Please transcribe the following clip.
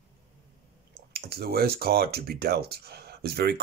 It's the worst card to be dealt. It's very